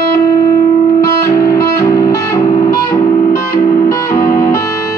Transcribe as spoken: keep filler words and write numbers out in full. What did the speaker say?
(no speech)